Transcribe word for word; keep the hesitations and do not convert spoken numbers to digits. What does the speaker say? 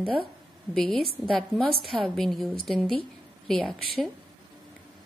The base that must have been used in the reaction.